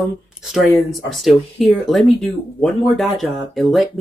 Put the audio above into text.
Strands are still here. Let me do one more dye job and let me